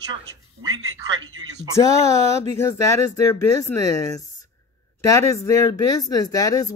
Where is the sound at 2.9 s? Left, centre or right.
Left.